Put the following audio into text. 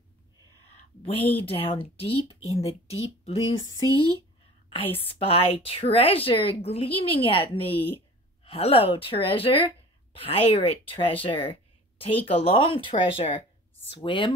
Way down deep in the deep blue sea, I spy treasure gleaming at me. Hello, treasure. Pirate treasure. Take along treasure. Swim.